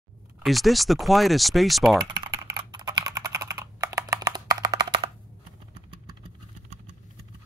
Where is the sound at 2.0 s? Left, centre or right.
Centre.